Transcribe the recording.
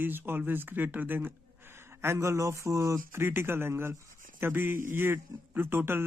Is always greater than angle of critical angle. कभी ये total.